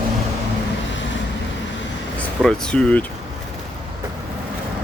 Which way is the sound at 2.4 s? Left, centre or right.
Centre.